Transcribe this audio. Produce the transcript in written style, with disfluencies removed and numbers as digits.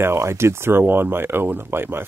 Now, I did throw on my own Light My